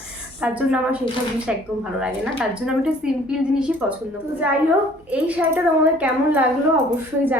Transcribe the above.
তার জন্য আমার সেই সব জিনিস একদম ভালো লাগে না। তার জন্য আমি একটা সিম্পল জিনিসই পছন্দ করি। যাই হোক, এই শাড়িটা তোমাদের কেমন লাগলো অবশ্যই।